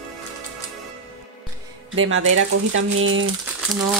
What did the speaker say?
De madera cogí también unos